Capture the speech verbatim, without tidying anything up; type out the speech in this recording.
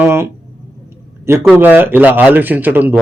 ఎక్కువగా ఇలా ఆలోచించడం ద్వారా.